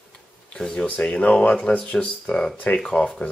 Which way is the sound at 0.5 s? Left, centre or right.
Centre.